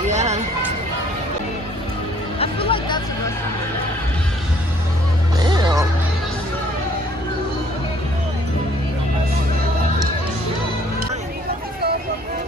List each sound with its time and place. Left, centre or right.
0.1 s a sound: right
2.3 s music: centre
5.4 s music: centre